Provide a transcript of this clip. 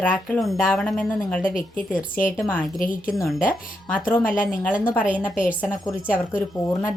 Miracle ഉണ്ടാവണമെന്ന് നിങ്ങളുടെ വ്യക്തി തീർച്ചയായിട്ടും ആഗ്രഹിക്കുന്നുണ്ട്. മാത്രവുമല്ല, നിങ്ങളെന്ന് പറയുന്ന പേഴ്സണെ കുറിച്ച് അവർക്കൊരു പൂർണ്ണ